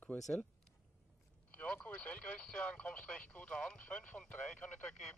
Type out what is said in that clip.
QSL? Ja, QSL Christian, kommst recht gut an. 5 und 3 kann ich da geben.